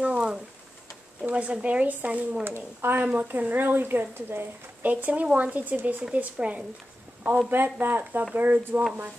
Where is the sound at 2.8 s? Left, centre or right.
Right.